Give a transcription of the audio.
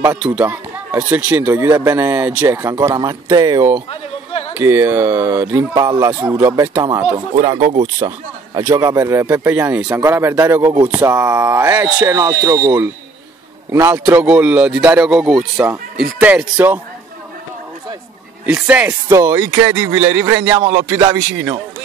Battuta verso il centro, chiude bene Jack, ancora Matteo che rimpalla su Roberto Amato, ora Cocozza, la gioca per Peppe Chianese, ancora per Dario Cocozza e c'è un altro gol di Dario Cocozza, il terzo, il sesto, incredibile, riprendiamolo più da vicino.